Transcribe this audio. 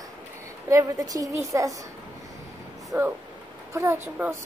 Whatever the TV says. So, Production Bros.